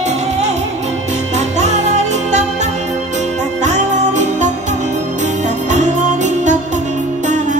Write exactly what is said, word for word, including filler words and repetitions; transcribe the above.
哒哒啦哩哒哒，哒哒啦哩哒哒，哒哒啦哩哒哒，哒啦。